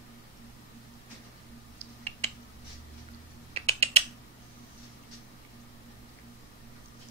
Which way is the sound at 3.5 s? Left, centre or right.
Right.